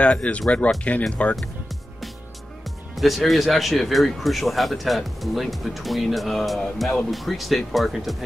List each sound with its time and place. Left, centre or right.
0.0 s speech: centre
3.0 s speech: centre